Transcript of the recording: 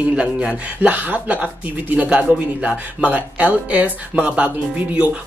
Lang yan. Lahat ng activity na gagawin nila, mga LS, mga bagong video,